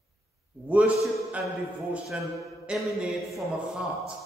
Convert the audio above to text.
Worship and devotion emanate from a heart.